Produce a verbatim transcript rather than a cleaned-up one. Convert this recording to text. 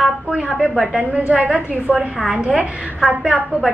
आपको यहाँ पे बटन मिल जाएगा, three four hand है, हाथ पे आपको।